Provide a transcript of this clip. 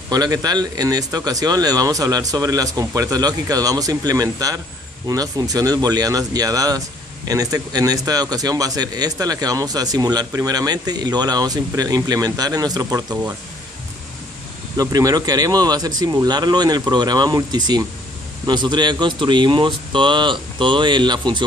Hola, ¿qué tal? En esta ocasión les vamos a hablar sobre las compuertas lógicas. Vamos a implementar unas funciones booleanas ya dadas. En esta ocasión va a ser esta la que vamos a simular primeramente y luego la vamos a implementar en nuestro protoboard. Lo primero que haremos va a ser simularlo en el programa Multisim. Nosotros ya construimos toda la función.